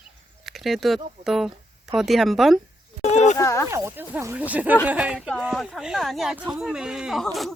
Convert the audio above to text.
그래도 또 버디 한번. 들어가. 어디서 잡으시는 장난 아니야, 저 몸에.